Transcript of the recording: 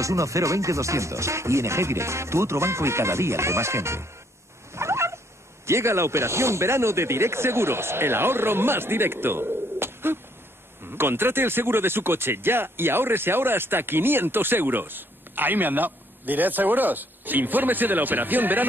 1 020 200. ING Direct, tu otro banco y cada día el de más gente. Llega la operación verano de Direct Seguros, el ahorro más directo. Contrate el seguro de su coche ya y ahórrese ahora hasta 500 euros. Ahí me han dado. ¿Direct Seguros? Infórmese de la operación verano.